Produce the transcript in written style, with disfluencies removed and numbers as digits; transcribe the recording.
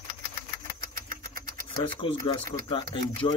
Fesco's grass cutter, enjoy.